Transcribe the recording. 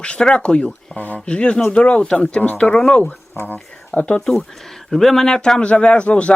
Штракою. Ага. Желізною дорогою там, тим стороною. Ага. А то ту, жби мене там завезло.